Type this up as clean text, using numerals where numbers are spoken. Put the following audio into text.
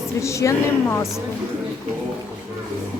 Священним маслом.